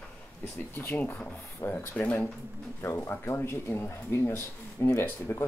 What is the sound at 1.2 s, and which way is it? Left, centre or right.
Speech, left.